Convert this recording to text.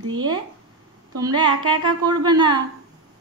দিয়ে তোমরা একা একা করবে না।